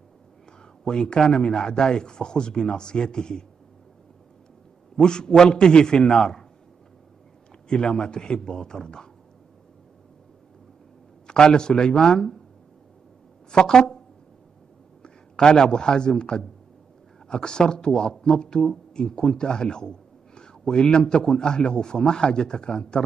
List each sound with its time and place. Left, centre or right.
0.8 s speech: centre
4.9 s speech: left
7.6 s speech: centre
11.2 s speech: centre
13.5 s speech: centre
15.0 s a man's voice: centre